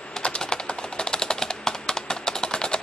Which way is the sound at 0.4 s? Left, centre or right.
Left.